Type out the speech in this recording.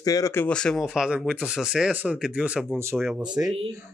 Espero que você vá fazer muito sucesso, que Deus abençoe a você.